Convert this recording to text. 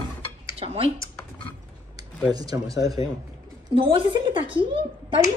Chamoy. Pero ese chamoy sabe feo. No, ese es el de Tajín. Está bien.